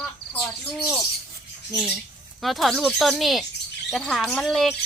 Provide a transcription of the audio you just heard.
ถอดลูก นี่ เงาะถอดลูกต้นนี่ กระถางมันเล็ก